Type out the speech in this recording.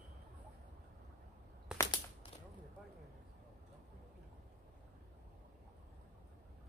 なんで海外の人が。